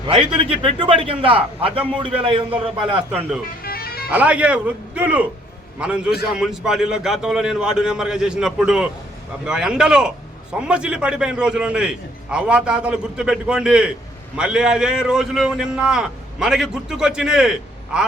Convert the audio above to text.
రైతులకి పెట్టుబడి కింద 13,500 రూపాయలు వేస్తాడు. అలాగే వృద్ధులు మనం చూసాం మున్సిపాలిటీలో గతంలో నేను వార్డు మెంబర్గా చేసినప్పుడు ఎండలో సొమ్మసిల్లి పడిపోయిన రోజులు ఉన్నాయి. అవ్వాతాతలు గుర్తు పెట్టుకోండి, మళ్ళీ అదే రోజులు నిన్న మనకి గుర్తుకొచ్చినాయి. ఆ